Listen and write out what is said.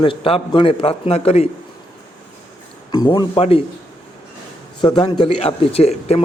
અને સ્ટાફગણે પ્રાર્થના કરી મૌન પાડી શ્રદ્ધાંજલિ આપી છે. તેમજ.